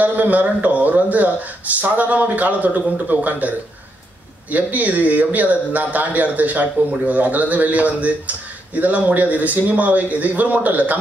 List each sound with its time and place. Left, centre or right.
0.0 s a man's voice: right